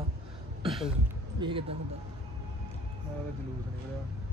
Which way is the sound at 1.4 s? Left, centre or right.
Centre.